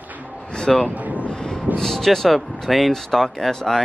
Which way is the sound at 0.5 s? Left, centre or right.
Centre.